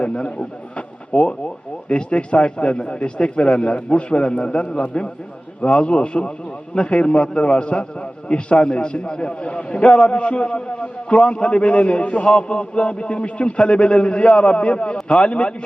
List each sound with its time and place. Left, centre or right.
0.0 s a man's voice: left